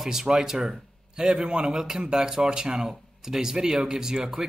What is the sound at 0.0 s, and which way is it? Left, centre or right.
A man's voice, centre.